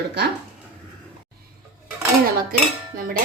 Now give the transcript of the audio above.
കൊടുക്കാം. ഇനി നമുക്ക് നമ്മുടെ